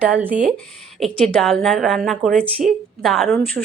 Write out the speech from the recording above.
ডাল দিয়ে একটি ডালনা রান্না করেছি, দারুণ।